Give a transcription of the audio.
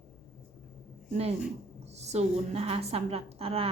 1 0นะคะสำหรับตาราง